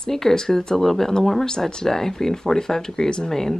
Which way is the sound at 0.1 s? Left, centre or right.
Centre.